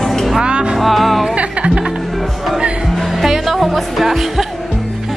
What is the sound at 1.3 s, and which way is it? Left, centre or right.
Music, right.